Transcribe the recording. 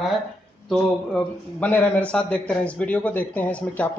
है। तो बने रहे मेरे साथ, देखते रहें इस वीडियो को, देखते हैं इसमें क्या।